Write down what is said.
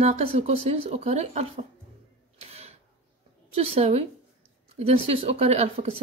ناقص ال cosinus au carré alpha تساوي، إذا sinus au carré alpha.